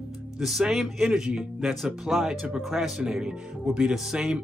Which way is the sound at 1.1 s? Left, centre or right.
Centre.